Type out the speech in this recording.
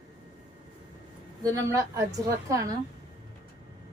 ഇത് നമ്മളെ അജ്രക്കാണ്.